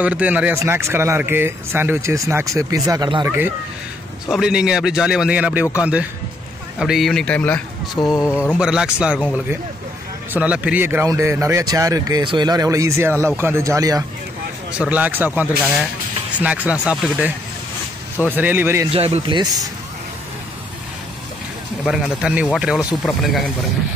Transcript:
தவிர்த்து நிறையா ஸ்நாக்ஸ் கடைலாம் இருக்குது, சாண்ட்விட்சு, ஸ்நாக்ஸு, பீஸா கடைலாம் இருக்குது. ஸோ அப்படி நீங்கள் அப்படி ஜாலியாக வந்தீங்கன்னா அப்படியே உட்காந்து அப்படியே ஈவினிங் டைமில் ஸோ ரொம்ப ரிலாக்ஸ்லாம் இருக்கும் உங்களுக்கு. ஸோ நல்லா பெரிய கிரவுண்டு, நிறையா சேர் இருக்குது. ஸோ எல்லோரும் எவ்வளோ ஈஸியாக நல்லா உட்காந்து ஜாலியாக ஸோ ரிலாக்ஸாக உட்காந்துருக்காங்க, ஸ்நாக்ஸ்லாம் சாப்பிட்டுக்கிட்டு. So it's really very enjoyable place. பாருங்கள் அந்த தண்ணி வாட்டர் எவ்வளோ சூப்பராக பண்ணியிருக்காங்கன்னு பாருங்கள்.